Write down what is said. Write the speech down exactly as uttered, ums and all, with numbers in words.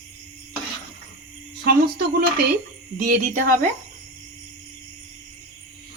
সমস্তগুলোতেই দিয়ে দিতে হবে।